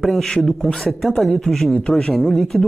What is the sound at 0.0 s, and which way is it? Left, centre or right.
Speech, centre.